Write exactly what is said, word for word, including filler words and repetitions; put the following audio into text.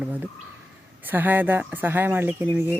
ಮಾಡ್ಬೋದು. ಸಹಾಯದ ಸಹಾಯ ಮಾಡಲಿಕ್ಕೆ ನಿಮಗೆ.